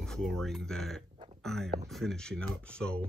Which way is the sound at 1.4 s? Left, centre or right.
Centre.